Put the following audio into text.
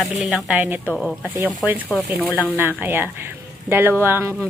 Bili lang tayo nito, oh, kasi yung coins ko kinulang na, kaya dalawang